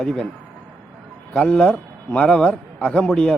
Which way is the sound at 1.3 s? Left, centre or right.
Centre.